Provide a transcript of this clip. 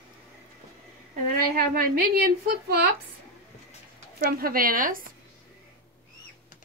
And then I have my Minion flip-flops from Havana's.